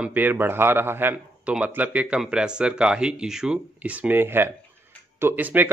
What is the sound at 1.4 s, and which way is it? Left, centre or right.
Speech, centre.